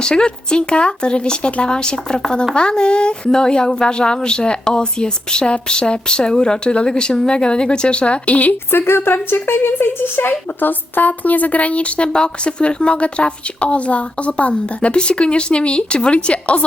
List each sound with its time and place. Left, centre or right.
0.0 s a woman's voice: centre
8.7 s a woman's voice: left